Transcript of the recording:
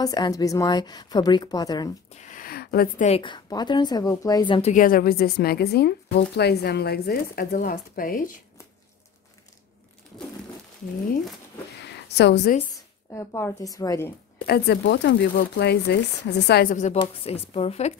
And with my fabric pattern. Let's take patterns. I will place them together with this magazine. We'll place them like this at the last page. Okay. So this part is ready. At the bottom we will place this. The size of the box is perfect.